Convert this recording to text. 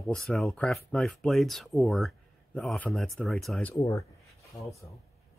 Will sell craft knife blades, or often that's the right size, or also.